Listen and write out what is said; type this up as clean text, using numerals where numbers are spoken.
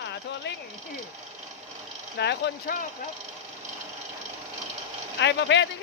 Touring หลายคนชอบครับ ไอประเภทที่